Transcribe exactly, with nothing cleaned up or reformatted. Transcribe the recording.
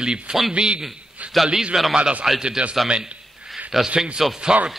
Geliebt. Von wegen. Da lesen wir nochmal das Alte Testament. Das fängt sofort